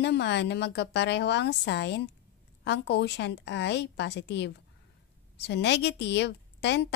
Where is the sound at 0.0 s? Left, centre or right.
Left.